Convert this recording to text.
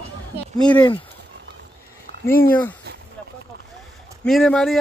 Miren, niños. Mire, María.